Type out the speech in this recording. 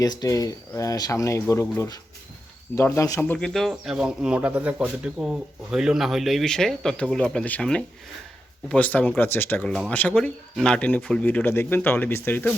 গেস্টে সামনে এই গরুগুলোর দরদাম সম্পর্কিত এবং মোটা তাজা কতটুকু হইল না হইল এই বিষয়ে তথ্যগুলো আপনাদের সামনে উপস্থাপন করার চেষ্টা করলাম। আশা করি না টেনে ফুল ভিডিওটা দেখবেন, তাহলে বিস্তারিত।